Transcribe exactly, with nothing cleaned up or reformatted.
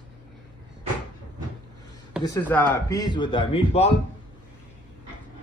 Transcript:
This is a peas with a meatball.